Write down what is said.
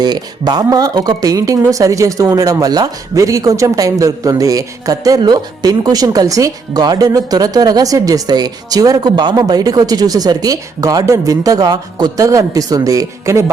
బామ్మ ఒక పెయింటింగ్ ను సరిచేస్తూ ఉండడం వల్ల వీరికి కొంచెం టైం దొరుకుతుంది. కత్తెర్లు పిన్ కుషన్ కలిసి గార్డెన్ ను త్వర త్వరగా సెట్ చేస్తాయి. చివరకు బామ్మ బయటకు వచ్చి చూసేసరికి గార్డెన్ వింతగా కొత్తగా కనిపిస్తుంది. కానీ